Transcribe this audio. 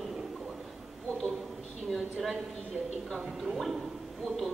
Легкого. Вот он, химиотерапия и контроль, вот он.